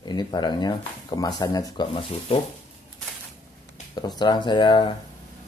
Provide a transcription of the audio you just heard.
Ini barangnya, kemasannya juga masih utuh. Terus terang saya